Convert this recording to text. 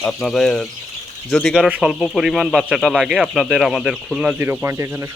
আপনাদের যদি কারো স্বল্প পরিমাণ বাচ্চাটা লাগে, আপনাদের আমাদের খুলনা 0 পয়েন্ট এখানে।